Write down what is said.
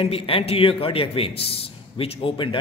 Can be anterior cardiac veins, which open